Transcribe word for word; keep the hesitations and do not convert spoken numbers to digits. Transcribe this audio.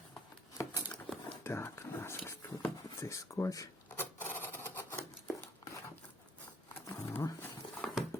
Так, у нас ось тут цей скотч. О.